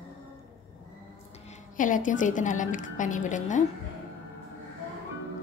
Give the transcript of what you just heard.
எல்லாத்தையும் சேர்த்து நல்லா மிக்ஸ் பண்ணி விடுங்க.